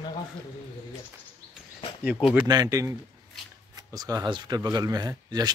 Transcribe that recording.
ये कोविड-19 उसका हॉस्पिटल बगल में है जस्ट।